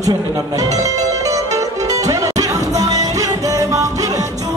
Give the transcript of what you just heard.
Twende namna hii. Twende.